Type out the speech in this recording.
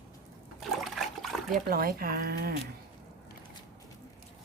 เรียบร้อยค่ะ